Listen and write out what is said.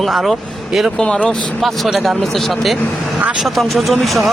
আরও এরকম আরও 5-6টা গার্মেন্টসের সাথে 8 শতাংশ জমি সহ।